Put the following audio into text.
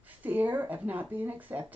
Fear of not being accepted.